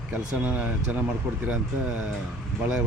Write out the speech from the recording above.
ಕೆಲಸನ ಚೆನ್ನಾಗಿ ಮಾಡಿಕೊಡ್ತೀರಾ ಅಂತ ಭಾಳ.